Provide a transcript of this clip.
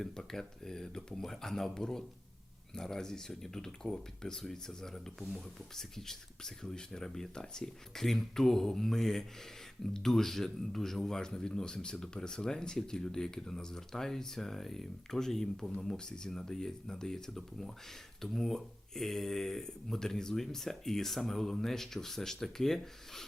Пакет допомоги, а наоборот, наразі сьогодні додатково підписується зараз допомоги по психологічній реабілітації. Крім того, ми дуже, дуже уважно відносимося до переселенців, ті люди, які до нас звертаються, і теж їм в повному обсязі надається допомога. Тому модернізуємося, і саме головне, що все ж таки.